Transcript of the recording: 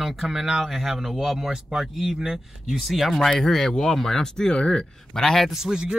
On coming out and having a Walmart Spark evening. You see, I'm right here at Walmart. I'm still here, but I had to switch gears.